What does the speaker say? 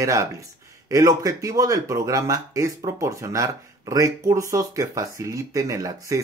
El objetivo del programa es proporcionar recursos que faciliten el acceso.